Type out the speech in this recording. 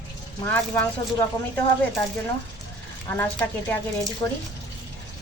মাছ মাংস দু রকমই তো হবে, তার জন্য আনাজটা কেটে আগে রেডি করি।